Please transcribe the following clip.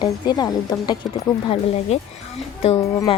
দিন আলুর দমটা খেতে খুব ভালো লাগে। তো মা।